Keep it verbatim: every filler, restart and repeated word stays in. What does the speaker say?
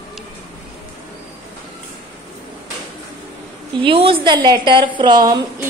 Use the letter from